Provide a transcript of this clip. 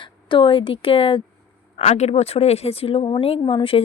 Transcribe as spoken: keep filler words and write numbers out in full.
তো এদিকে আগের বছরে এসেছিলো, অনেক মানুষ।